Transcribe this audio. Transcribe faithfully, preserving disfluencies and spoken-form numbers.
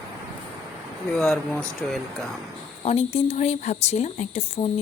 You are most welcome. অনেক দিন ধরেই ভাবছিলাম একটা ফোন।